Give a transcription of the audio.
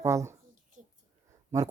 Впало.